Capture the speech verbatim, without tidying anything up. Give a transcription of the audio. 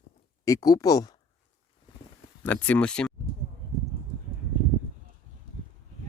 І купол над цим усім.